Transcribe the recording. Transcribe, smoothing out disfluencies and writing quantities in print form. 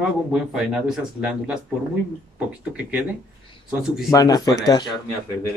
Hago un buen faenado, esas glándulas, por muy poquito que quede, son suficientes para echarme a perder.